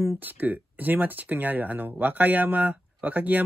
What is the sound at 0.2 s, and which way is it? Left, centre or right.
Speech, right.